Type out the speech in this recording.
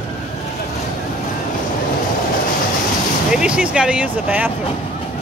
Maybe she's got to use the bathroom.